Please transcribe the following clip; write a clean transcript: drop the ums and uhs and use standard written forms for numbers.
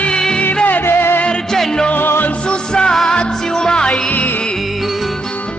Arrivederci e non su saziu mai.